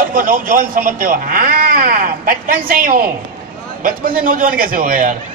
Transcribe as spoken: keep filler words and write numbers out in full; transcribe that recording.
को नौजवान समझते हो? हाँ, बचपन से ही हूँ। बचपन से नौजवान कैसे हो गए यार?